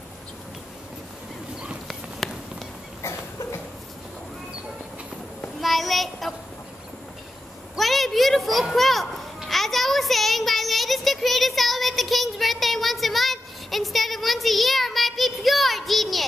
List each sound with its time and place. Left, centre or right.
1.9 s walk: centre
3.0 s a sound: left
5.6 s child singing: centre
7.7 s children playing: centre